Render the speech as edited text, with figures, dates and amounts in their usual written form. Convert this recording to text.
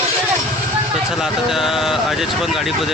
तर चला, आता त्या अजयची पण गाडी.